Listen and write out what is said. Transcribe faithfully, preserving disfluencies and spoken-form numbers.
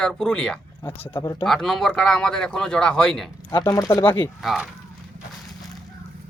পুরুলিয়া। আচ্ছা, তারপর ওটা? আট নম্বর কাড়া আমাদের এখনো জোড়া হয় নাই। আট নম্বর তাহলে বাকি। হ্যাঁ।